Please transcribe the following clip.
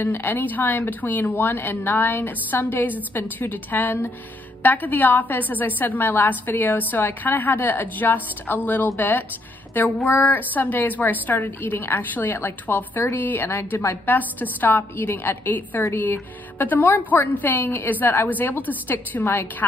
Anytime between 1 and 9. Some days it's been 2 to 10. Back at the office, as I said in my last video, so I kind of had to adjust a little bit. There were some days where I started eating actually at like 12:30, and I did my best to stop eating at 8:30. But the more important thing is that I was able to stick to my